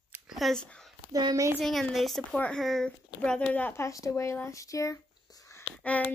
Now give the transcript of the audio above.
because they're amazing and they support her brother that passed away last year. And